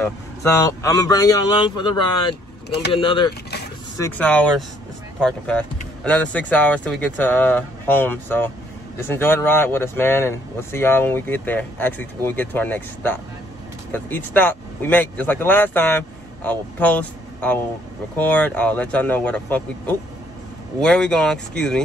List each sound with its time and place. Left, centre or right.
0.0 s speech: centre
2.9 s speech: centre
4.0 s speech: centre